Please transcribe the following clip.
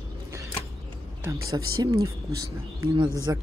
Там совсем невкусно. Мне надо.